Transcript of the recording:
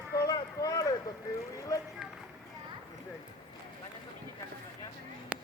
Toalet do tyłu i leci.